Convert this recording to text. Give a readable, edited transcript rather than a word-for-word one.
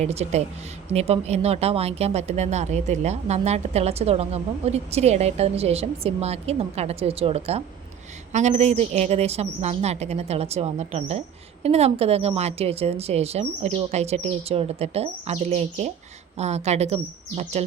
മേടിച്ചിട്ടേ ഇനിയിപ്പം എന്നോട്ടാ വാങ്ങിക്കാൻ പറ്റുന്നതെന്ന് അറിയത്തില്ല. നന്നായിട്ട് തിളച്ച് തുടങ്ങുമ്പം ഒരു ഇച്ചിരി ഇടയിട്ടതിന് ശേഷം സിമ്മാക്കി നമുക്ക് അടച്ച് വെച്ച് കൊടുക്കാം. അങ്ങനെ ഇത് ഏകദേശം നന്നായിട്ടിങ്ങനെ തിളച്ച് വന്നിട്ടുണ്ട്. ഇനി നമുക്കിതങ്ങ് മാറ്റി വെച്ചതിന് ശേഷം ഒരു കൈച്ചട്ടി വെച്ച് കൊടുത്തിട്ട് അതിലേക്ക് കടുകും വറ്റൽ.